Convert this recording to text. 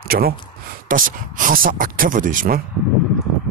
You know? That's Hassa activities, man.